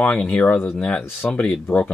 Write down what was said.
In here other than that, somebody had broken